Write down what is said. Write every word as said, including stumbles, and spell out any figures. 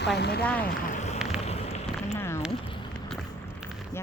ไปไม่ได้ค่ะ มันหนาว